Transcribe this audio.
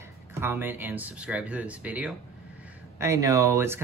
Comment and subscribe to this video. I know it's